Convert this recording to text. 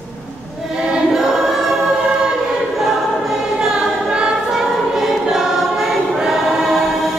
And.